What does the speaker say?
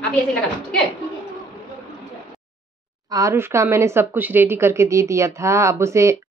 आप ऐसे लगा लो, ठीक है। आरुष का मैंने सब कुछ रेडी करके दे दिया था। अब उसे।